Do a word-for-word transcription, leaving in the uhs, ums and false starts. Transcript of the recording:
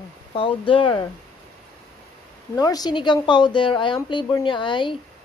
Powder. Knorr sinigang powder ay ang flavor niya ay